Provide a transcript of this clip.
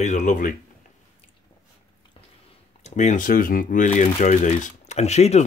These are lovely. Me and Susan really enjoy these. And she doesn't.